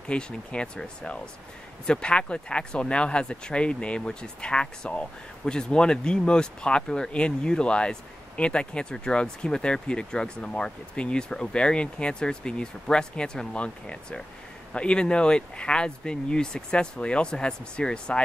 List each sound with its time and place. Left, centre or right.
0.1 s speech: centre